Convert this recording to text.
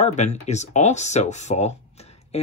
Carbon is also full.